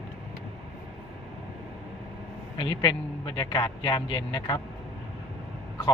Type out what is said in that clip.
อันนี้เป็นบรรยากาศยามเย็นนะครับ